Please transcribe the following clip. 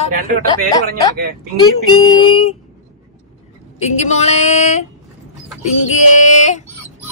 രണ്ടു വട്ടം പേര് പറഞ്ഞു. പിങ്കി, പിങ്കി മോളെ, പിങ്കിയേ.